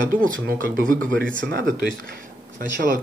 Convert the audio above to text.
Задумался, но как бы выговориться надо, то есть сначала.